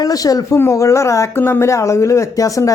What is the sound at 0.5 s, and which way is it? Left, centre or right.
Speech, left.